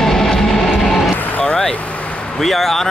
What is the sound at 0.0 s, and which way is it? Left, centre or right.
Music, centre.